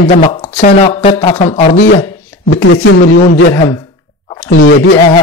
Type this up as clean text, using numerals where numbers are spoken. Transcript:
عندما اقتنى قطعة أرضية ب 30 مليون درهم ليبيعها.